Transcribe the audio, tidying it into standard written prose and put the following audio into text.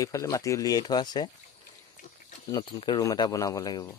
এইফালে মাটি উলিয়াই থোৱা আছে, নতুনকৈ ৰুম এটা বনাব লাগিব।